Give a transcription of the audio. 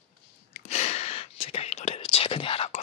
제가 이 노래를 최근에 알았거든요.